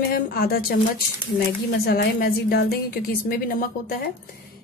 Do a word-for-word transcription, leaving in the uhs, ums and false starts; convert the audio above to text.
हम आधा चम्मच मैगी मसाला या मैजिक डाल देंगे, क्योंकि इसमें भी नमक होता है।